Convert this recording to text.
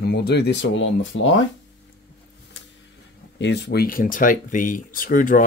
And we'll do this all on the fly, is we can take the screwdriver.